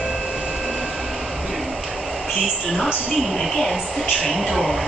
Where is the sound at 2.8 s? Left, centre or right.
Right.